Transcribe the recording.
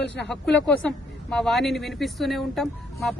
హక్కుల కోసం మా వాణిని వినిపిస్తూనే ఉంటాం. మా.